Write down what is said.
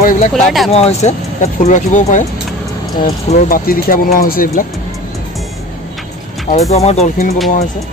এইবিলাক টাব বনোৱা হৈছে, ইয়াত ফুল ৰাখিবও পাৰে। ফুলৰ বাতি লিখীয়া বনোৱা হৈছে এইবিলাক। আৰু এইটো আমাৰ ডলফিন বনোৱা হৈছে।